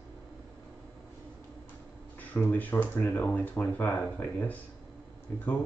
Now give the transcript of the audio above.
Truly short printed to only 25, I guess. Pretty cool.